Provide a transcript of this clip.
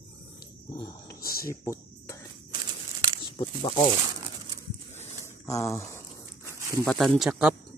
Siput. Siput bakau. Tempatan cakap.